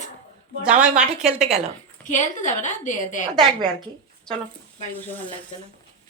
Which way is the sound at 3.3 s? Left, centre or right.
Centre.